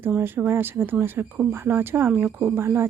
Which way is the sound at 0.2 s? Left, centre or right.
Right.